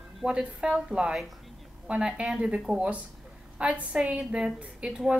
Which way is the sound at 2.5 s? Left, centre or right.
Centre.